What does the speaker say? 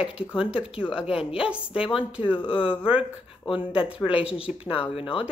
To contact you again. Yes, they want to work on that relationship now, you know.